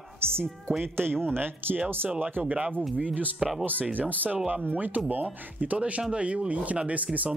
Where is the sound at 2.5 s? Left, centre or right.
Right.